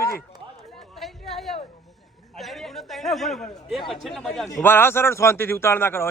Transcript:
બીજી. ઉભા રહો સરળ, શાંતિથી, ઉતાવળ ના કરો.